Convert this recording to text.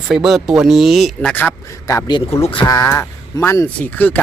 ไฟเบอร์ตัวนี้นะครับกราบเรียนคุณลูกค้ามันสิคือ